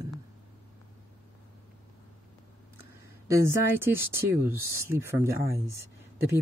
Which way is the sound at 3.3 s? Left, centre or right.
Centre.